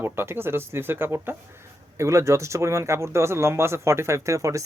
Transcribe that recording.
কাপড়টা, ঠিক আছে? এটা স্লিভসের কাপড়টা। এগুলো যথেষ্ট পরিমাণ কাপড় দেওয়া আছে। লম্বা আছে 45 থেকে 40।